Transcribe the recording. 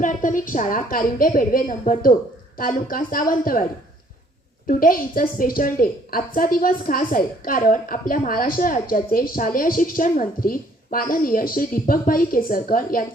प्राथमिक शाळा, कारिवडे बेडवे number 2, taluka Sawantwadi. Today is a special day. आजचा दिवस खास आहे, कारण आपल्या महाराष्ट्र राज्याचे शालेय शिक्षण मंत्री माननीय श्री दीपकभाई केसरकर.